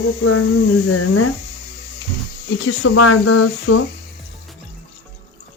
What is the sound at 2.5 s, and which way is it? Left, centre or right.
Speech, left.